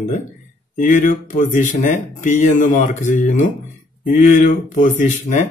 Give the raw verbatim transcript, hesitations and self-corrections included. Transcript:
ഈ ഒരു പൊസിഷനെ പി എന്ന് മാർക്ക് ചെയ്യുന്നു, ഈ ഒരു പൊസിഷനെ.